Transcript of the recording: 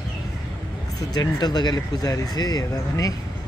कस्तो जेन्टल प्रकारले पुजारी चाहिँ हेर्दा पनि।